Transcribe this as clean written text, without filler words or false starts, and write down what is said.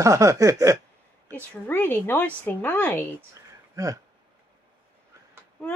It's really nicely made. Yeah.